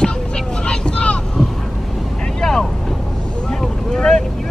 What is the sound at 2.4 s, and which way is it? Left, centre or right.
Vehicle, centre.